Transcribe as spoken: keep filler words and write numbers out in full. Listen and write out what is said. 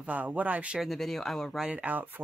Uh, what I've shared in the video, I will write it out for.